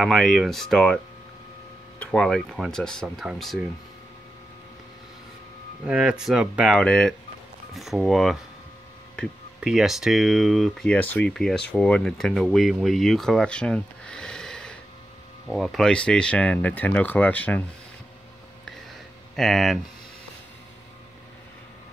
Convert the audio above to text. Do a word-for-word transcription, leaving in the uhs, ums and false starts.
I might even start Twilight Princess sometime soon. That's about it for P S two, P S three, P S four, Nintendo Wii and Wii U collection, or PlayStation and Nintendo collection. And